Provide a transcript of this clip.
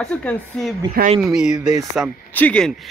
As you can see behind me, there's some chicken.